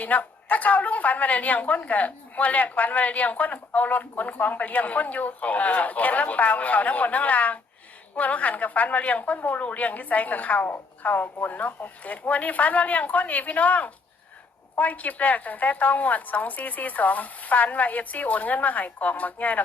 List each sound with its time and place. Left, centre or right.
0.0 s a woman's voice: left